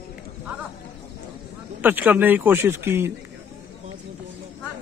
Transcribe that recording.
Touch करने की कोशिश की।